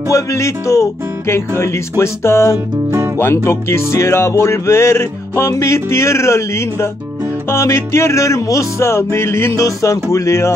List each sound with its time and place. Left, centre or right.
0.1 s music: left
9.6 s music: left